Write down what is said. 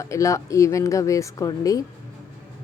ఇలా ఈవెన్గా వేసుకోండి.